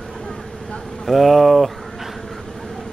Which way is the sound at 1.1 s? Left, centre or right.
Centre.